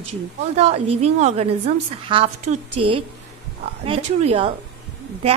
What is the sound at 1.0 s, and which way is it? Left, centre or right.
A woman's voice, right.